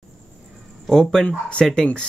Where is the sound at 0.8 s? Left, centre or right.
Centre.